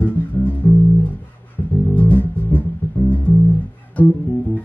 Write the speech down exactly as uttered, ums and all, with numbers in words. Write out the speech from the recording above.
(no speech)